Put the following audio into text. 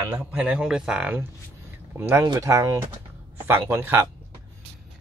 นะครับภายในห้องโดยสาร ผมนั่งอยู่ทาง ฝั่งคนขับ